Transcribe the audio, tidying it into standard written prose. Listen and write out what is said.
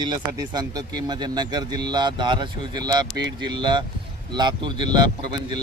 जिल्ह्यासाठी सांगतो की म्हणजे नगर जिल्हा, धाराशिव जिल्हा, बीड जिल्हा, लातूर जिल्हा, परभणी जिल्हा.